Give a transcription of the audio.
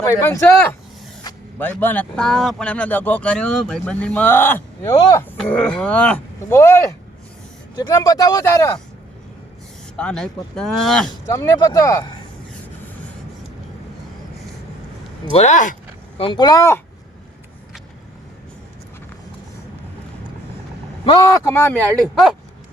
ભાઈબંધ છે? ભાઈબંધ હતા પણ એમણે દગો કર્યો ભાઈબંધીમાં. એવું? વાહ. તો બોલ, કેટલામાં બતાવો તારા? આ નહીં પતા. તમને પતા બોલા કંકુલા માં કમા મેળલી હા.